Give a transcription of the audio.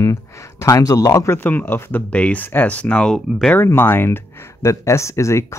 Times the logarithm of the base s. Now, bear in mind that s is a